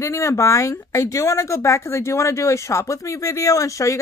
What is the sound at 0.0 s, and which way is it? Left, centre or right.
Speech, left.